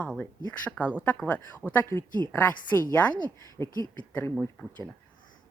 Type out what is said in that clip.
Як шакали. Отак і ті росіяни, які підтримують Путіна.